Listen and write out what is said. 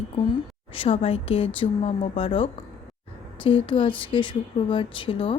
আলাইকুম, সবাইকে জুম্মা মোবারক। যেহেতু আজকে শুক্রবার ছিল,